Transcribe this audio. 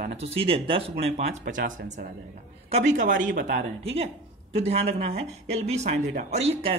तो सीधे 10 गुणे 5 50 आंसर आ जाएगा। कभी कभार ये बता रहे हैं, ठीक है, तो ध्यान रखना है LB sine theta. और ये